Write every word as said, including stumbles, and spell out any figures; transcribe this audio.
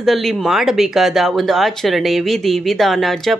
ಮಾಡಬೇಕಾದ ಒಂದು ಆಚರಣೆ, ವಿಧಿ ವಿಧಾನ, ಜಪ.